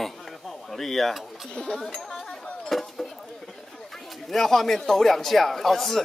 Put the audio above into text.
好厉害！你让画面抖两下，好吃。